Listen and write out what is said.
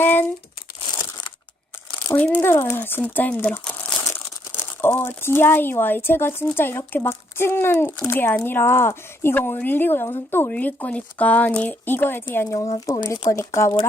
힘들어요. 진짜 힘들어. DIY. 제가 진짜 이렇게 막 찍는 게 아니라 이거 올리고 영상 또 올릴 거니까, 아니, 이거에 대한 영상 또 올릴 거니까 뭐라.